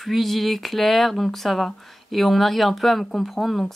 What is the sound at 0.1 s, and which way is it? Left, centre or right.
Speech, centre.